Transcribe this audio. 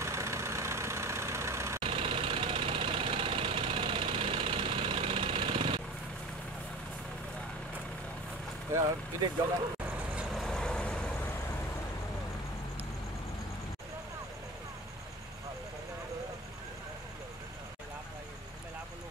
เออพี่เด็กยกนะ